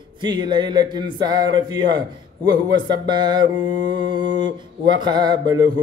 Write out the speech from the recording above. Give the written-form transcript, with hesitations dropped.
في ليلة سار فيها وهو سبار وقابله.